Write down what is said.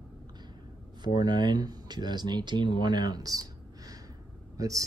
4/9/2018, 1 ounce. Let's